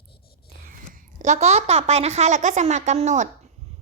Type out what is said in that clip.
แล้วก็ต่อไปนะคะเราก็จะมากำหนด